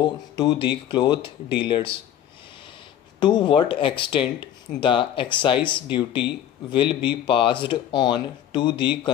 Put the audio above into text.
To the cloth dealers. To what extent the excise duty will be passed on to the